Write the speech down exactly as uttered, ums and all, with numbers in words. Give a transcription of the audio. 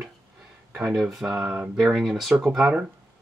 Kind of uh, bearing in a circle pattern.